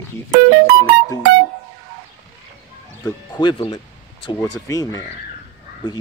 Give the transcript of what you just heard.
Do you think he's gonna do the equivalent towards a female? But he